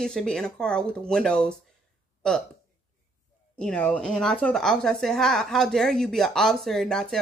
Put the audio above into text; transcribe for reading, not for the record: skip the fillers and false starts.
Should be in a car with the windows up, you know. And I told the officer, I said, how dare you be an officer and not tell